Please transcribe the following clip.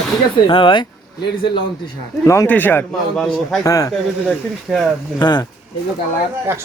ঠিক আছে। হ্যাঁ ভাই। লেডিসের long T shirt. Long T shirt. হ্যাঁ। এই যে কালার।